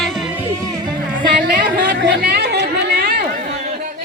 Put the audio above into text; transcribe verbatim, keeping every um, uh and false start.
สั่นแล้วหดหมดแล้วหดหมดแล้ว